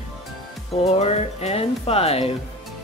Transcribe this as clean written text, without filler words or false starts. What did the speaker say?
4, and 5.